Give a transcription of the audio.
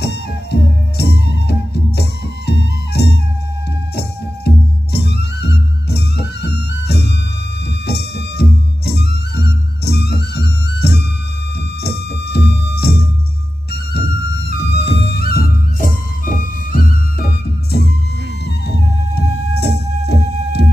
(no speech)